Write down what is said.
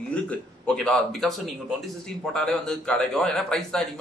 இருக்கு, ஓகேவா? Because நீங்க 2016 போட்டாலே வந்து கிடைக்கும். ஏன்னா பிரைஸ் தான்.